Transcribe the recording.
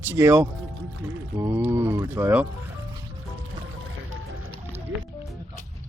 찌개요. 오, 좋아요.